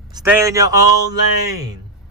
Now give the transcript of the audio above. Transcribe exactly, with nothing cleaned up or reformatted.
Stay in your own lane.